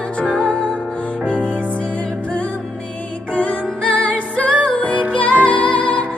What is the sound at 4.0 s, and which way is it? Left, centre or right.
Music, left.